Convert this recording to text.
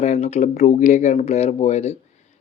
ആയിരുന്നു. Club ബ്രൂഗിലേക്കാണ് player പോയത്.